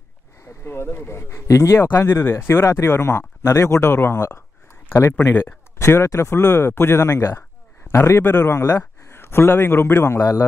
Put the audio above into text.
இங்கேயே உக்காந்துருது. சிவராத்திரி வருமா, நிறைய கூட்டம் வருவாங்க. கலெக்ட் பண்ணிவிடு. சிவராத்திரியில் ஃபுல்லு பூஜை தானே இங்கே, நிறைய பேர் வருவாங்களே. ஃபுல்லாகவே இங்கே ரொம்பிடுவாங்களா எல்லாரும்?